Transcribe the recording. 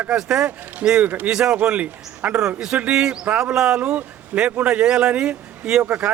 వస్తే మీ ఈ సేవ కోన్లీ అంటున్నారు. ఇటువంటి ప్రాబ్లాలు లేకుండా చేయాలని ఈ యొక్క.